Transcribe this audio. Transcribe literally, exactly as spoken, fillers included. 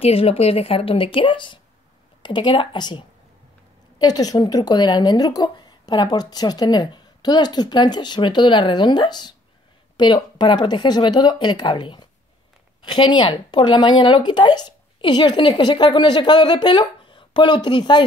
Quieres lo puedes dejar donde quieras, que te queda así. Esto es un truco del almendruco para sostener todas tus planchas, sobre todo las redondas, pero para proteger sobre todo el cable. Genial, por la mañana lo quitáis y si os tenéis que secar con el secador de pelo, pues lo utilizáis.